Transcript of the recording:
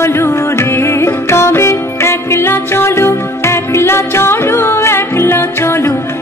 রে, তবে একলা চলো, একলা চলো, একলা চলো।